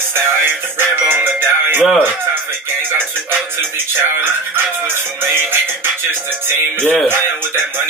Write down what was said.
Stallion, red bone medallion. Yeah. Time for games, I'm too old to be childish. Bitch, what you mean? Bitch, it's the team. Yeah. Playing with that money.